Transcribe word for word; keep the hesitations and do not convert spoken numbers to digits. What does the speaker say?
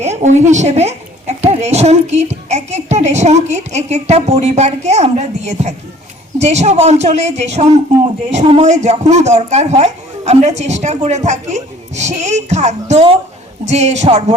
ওই হিসেবে একটা রেশন কিট, এক একটা রেশন কিট এক একটা পরিবারকে আমরা দিয়ে থাকি। যেসব অঞ্চলে যেসব যে সময়ে যখন দরকার হয়, আমরা চেষ্টা করে থাকি সেই খাদ্য যে সরবরাহ।